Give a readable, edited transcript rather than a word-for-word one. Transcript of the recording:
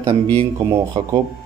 También como Jacob.